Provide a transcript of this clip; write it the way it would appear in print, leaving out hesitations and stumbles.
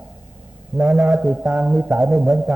นานาจิตตังนิสัยไม่เหมือนกัน